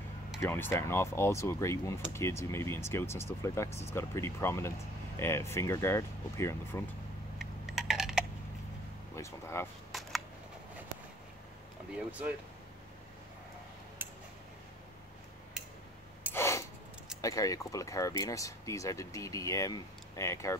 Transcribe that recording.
If you're only starting off, also a great one for kids who may be in scouts and stuff like that, because it's got a pretty prominent finger guard up here in the front. Nice one to have. On the outside, I carry a couple of carabiners. These are the DDM carabiners.